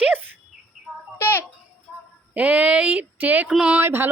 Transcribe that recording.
Take. এই take নয়, ভালো।